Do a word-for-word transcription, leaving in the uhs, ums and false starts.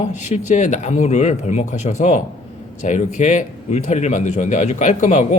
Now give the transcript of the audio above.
실제 나무를 벌목하셔서 자, 이렇게 울타리를 만드셨는데 아주 깔끔하고.